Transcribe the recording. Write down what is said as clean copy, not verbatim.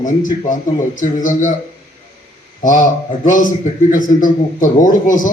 మంచి ప్రాంతంలో వచ్చే విధంగా ఆ అడ్వాన్స్ టెక్నికల్ సెంటర్కు ఒక్క రోడ్డు కోసం.